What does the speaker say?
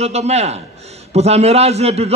Τομέα, που θα μοιράζει επιδόματα.